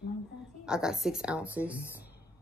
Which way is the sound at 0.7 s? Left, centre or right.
Centre.